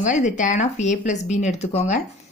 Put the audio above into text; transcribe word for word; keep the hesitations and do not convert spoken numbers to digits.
இது tan of A plus பின்னு எடுத்துக்கோங்க.